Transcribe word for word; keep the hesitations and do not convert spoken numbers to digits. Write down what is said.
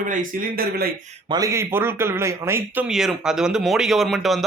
விலை, சிலிண்டர் விலை, மளிகை பொருட்கள் விலை அனைத்தும் ஏறும். அது வந்து மோடி கவர்மெண்ட் வந்தால்.